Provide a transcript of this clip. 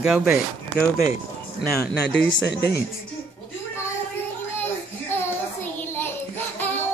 Go back. Go back. Now do your dance.